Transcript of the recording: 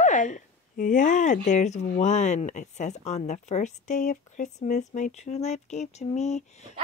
Yeah, there's one. It says, on the first day of Christmas, my true love gave to me.